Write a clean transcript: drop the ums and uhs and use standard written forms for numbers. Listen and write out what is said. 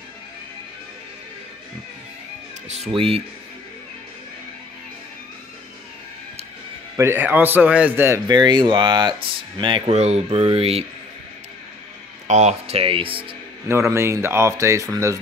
Sweet. But it also has that very light macrobrewery off taste. You know what I mean? The off taste from those